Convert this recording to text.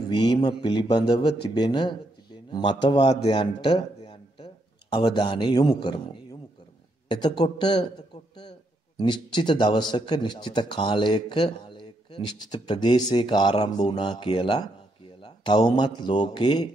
වීම පිළිබඳව තිබෙන මතවාදයන්ට අවධානය යොමු කරමු. එතකොට නිශ්චිත දවසක, නිශ්චිත කාලයක, නිශ්චිත ප්‍රදේශයක ආරම්භ වුණා කියලා තවමත් ලෝකේ.